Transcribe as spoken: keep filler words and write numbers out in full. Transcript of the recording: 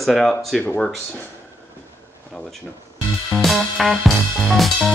Test that out, see if it works, and I'll let you know.